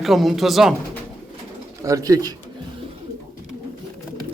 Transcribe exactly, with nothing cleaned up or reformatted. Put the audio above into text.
Muntazam. Erkek.